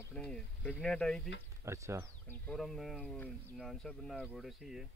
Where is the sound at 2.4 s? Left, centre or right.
Centre.